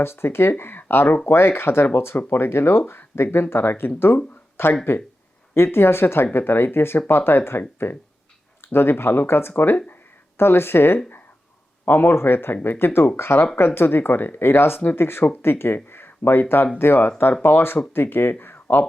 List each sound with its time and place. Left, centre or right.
0.0 s speech: left